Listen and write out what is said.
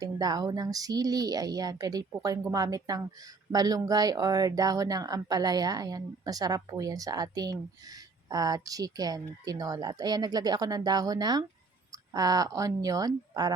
Dahon ng sili. Ayan, pwede po kayong gumamit ng malunggay or dahon ng ampalaya. Ayan, masarap po yan sa ating chicken tinola. At ayan, naglagay ako ng dahon ng onion para